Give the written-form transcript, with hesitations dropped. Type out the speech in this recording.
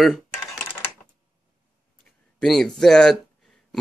Beneath that,